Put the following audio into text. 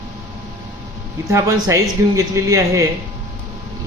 इथं आपण साईज घेऊन घेतलेली आहे.